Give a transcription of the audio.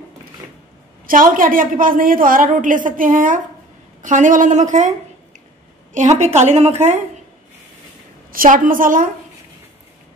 चावल के आटे आपके पास नहीं है तो अरारोट ले सकते हैं आप। खाने वाला नमक है, यहाँ पे काले नमक है, चाट मसाला।